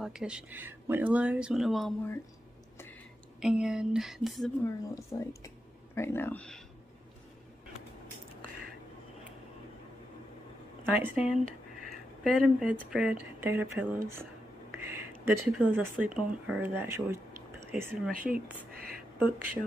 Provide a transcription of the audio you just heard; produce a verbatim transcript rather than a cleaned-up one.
Cash. Went to Lowe's, went to Walmart, and this is what my room looks like right now. Nightstand, bed and bedspread, there's our pillows. The two pillows I sleep on are the actual pillowcases for my sheets. Bookshelf.